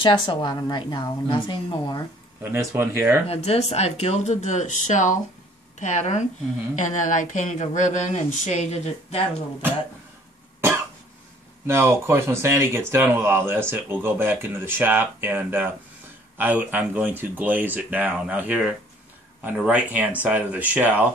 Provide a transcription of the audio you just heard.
Gesso on them right now, nothing more. And this one here? Now this, I've gilded the shell pattern, and then I painted a ribbon and shaded that a little bit. Now, of course, when Sandy gets done with all this, it will go back into the shop, and I'm going to glaze it down. Now here, on the right-hand side of the shell,